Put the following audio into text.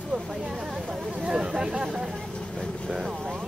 Look at that.